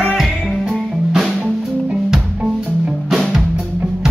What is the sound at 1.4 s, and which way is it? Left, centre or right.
Music, centre.